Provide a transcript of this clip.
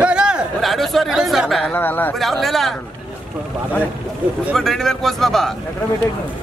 2000 కోసు బాబా.